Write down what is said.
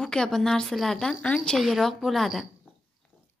Bu kabi narsalardan ancha yiroq bo'ladi.